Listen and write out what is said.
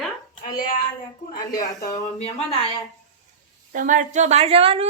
અલ્યા અલ્યા, કોણ? અલ્યા, આ તો મહેમાન આયા. તમારે ચો બહાર જવાનું?